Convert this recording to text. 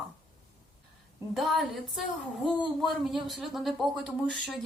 Далі це гумор, мені абсолютно не похуй, тому що.